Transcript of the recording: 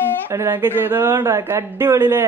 ഞങ്ങൾക്ക് ചെയ്തോണ്ടാക്ക അടിപൊളിയില്ലേ.